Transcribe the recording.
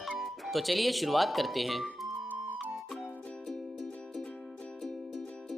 तो चलिए शुरुआत करते हैं।